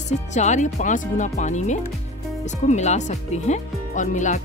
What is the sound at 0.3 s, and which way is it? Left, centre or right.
Speech, left.